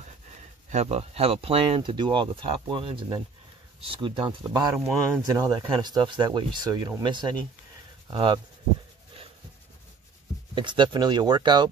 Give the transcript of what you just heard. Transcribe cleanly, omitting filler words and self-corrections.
Have a plan to do all the top ones and then scoot down to the bottom ones and all that kind of stuff, so that way so you don't miss any. It's definitely a workout.